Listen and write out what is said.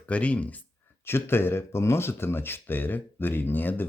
Рівність. 4 помножити на 4 дорівнює